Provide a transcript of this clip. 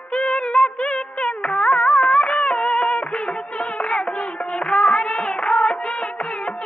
की लगी के मारे, दिल की लगी के मारे, हो जी दिल।